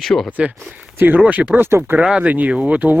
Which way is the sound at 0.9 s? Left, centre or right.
Right.